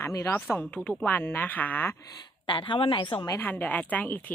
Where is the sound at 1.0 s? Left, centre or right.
Left.